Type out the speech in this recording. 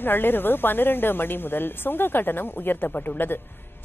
நள்ளிரவு 12 மணி முதல் சுங்க கட்டணம் உயர்த்தப்பட்டுள்ளது.